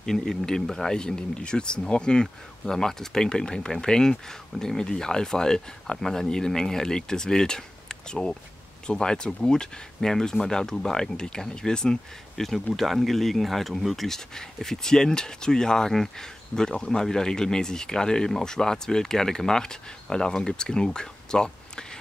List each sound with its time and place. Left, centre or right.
0.0 s speech: centre
12.4 s speech: centre